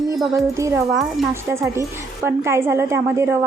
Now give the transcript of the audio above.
मी बघत होती रवा नाश्त्यासाठी, पण काय झालं त्यामध्ये रवा.